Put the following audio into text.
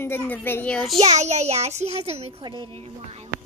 In the video. Yeah. She hasn't recorded in a while.